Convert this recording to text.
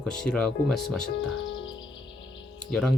것이라고 말씀하셨다.